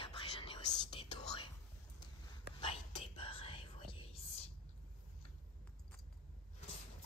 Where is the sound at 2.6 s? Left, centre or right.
Centre.